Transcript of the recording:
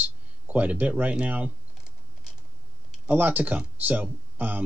quite a bit right now. A lot to come. So.